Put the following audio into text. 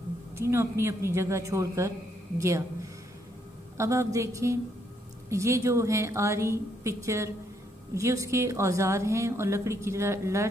तीनों अपनी अपनी जगह छोड़कर गया। अब आप देखें, ये जो हैं आरी, पिक्चर, ये उसके औजार हैं और लकड़ी की लट।